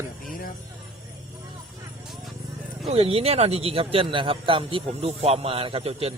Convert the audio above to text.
แบบนี้นะครับ ลูกอย่างนี้แน่นอนจริงๆครับเจิ้นนะครับ ตามที่ผมดูฟอร์มมานะครับเจ้าเจิ้น